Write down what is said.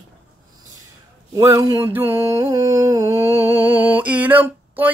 وهدوا إلى.